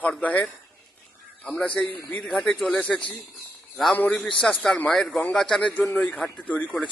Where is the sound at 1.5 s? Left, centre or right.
Centre.